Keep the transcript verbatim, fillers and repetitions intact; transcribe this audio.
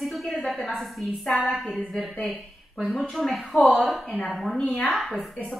Si tú quieres verte más estilizada, quieres verte pues mucho mejor, en armonía, pues esto